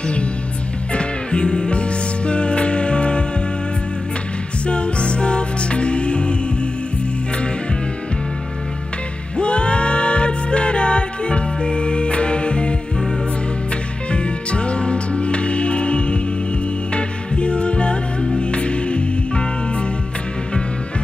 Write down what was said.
You whisper so softly words that I can feel. You told me you love me.